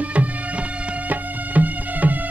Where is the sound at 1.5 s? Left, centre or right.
Right.